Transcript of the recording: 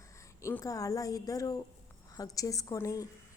ఇంకా అలా ఇద్దరు హగ్ చేసుకొని.